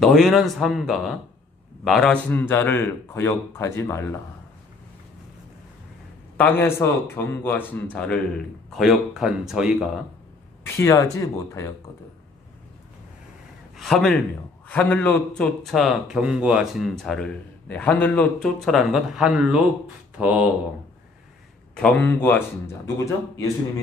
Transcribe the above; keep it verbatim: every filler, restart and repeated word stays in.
너희는 삼가 말하신 자를 거역하지 말라. 땅에서 경고하신 자를 거역한 저희가 피하지 못하였거든. 하물며 하늘로 쫓아 경고하신 자를, 네, 하늘로 쫓아라는 건 하늘로부터 경고하신 자 누구죠? 예수님이.